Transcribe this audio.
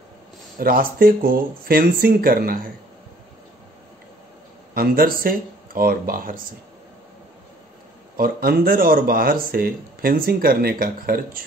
रास्ते को फेंसिंग करना है अंदर से और बाहर से, और अंदर और बाहर से फेंसिंग करने का खर्च।